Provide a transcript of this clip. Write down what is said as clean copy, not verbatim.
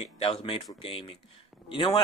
that was made for gaming. You know what?